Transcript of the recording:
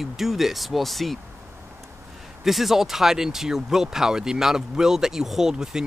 You do this? Well, see, this is all tied into your willpower, the amount of will that you hold within